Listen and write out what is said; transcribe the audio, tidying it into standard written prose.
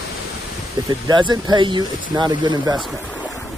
If it doesn't pay you, it's not a good investment.